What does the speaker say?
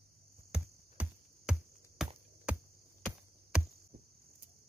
(no speech)